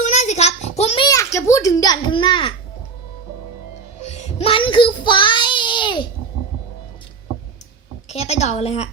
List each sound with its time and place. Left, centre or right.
0.0 s a sound: left
4.0 s child singing: left
8.1 s a woman's voice: left